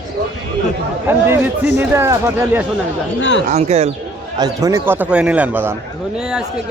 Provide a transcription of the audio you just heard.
আমি দিয়ে দিচ্ছি, নিয়ে আপাতত নিয়ে আসুন। আঙ্কেল, আজ ধনে কত করে নিলেন বাদান? ধনে আজকে।